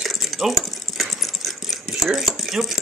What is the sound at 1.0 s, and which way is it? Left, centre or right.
Sewing machine, centre.